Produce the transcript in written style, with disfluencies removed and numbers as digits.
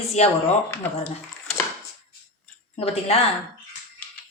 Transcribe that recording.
ஈஸியாக வரும். இங்கே பாருங்கள், இங்கே பார்த்தீங்களா?